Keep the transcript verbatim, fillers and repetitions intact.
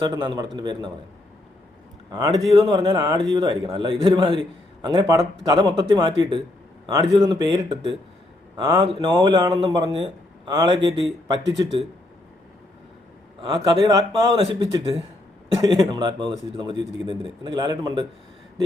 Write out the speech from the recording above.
എന്നാണ് പടത്തിന്റെ പേരെന്നാ പറയുന്നത്. ആടുജീവിതം എന്ന് പറഞ്ഞാൽ ആടുജീവിതമായിരിക്കണം, അല്ല ഇതൊരുമാതിരി അങ്ങനെ പട കഥ മൊത്തത്തിൽ മാറ്റിയിട്ട് ആടുജീവിതം എന്ന് പേരിട്ടിട്ട് ആ നോവലാണെന്നും പറഞ്ഞ് ആളെ കയറ്റി പറ്റിച്ചിട്ട് ആ കഥയുടെ ആത്മാവ് നശിപ്പിച്ചിട്ട്, നമ്മുടെ ആത്മാവ് നശിപ്പിച്ചിട്ട് നമ്മൾ ജീവിച്ചിരിക്കുന്നത് എന്തിന് എന്നൊക്കെ ലാലേട്ടൻ പണ്ട്.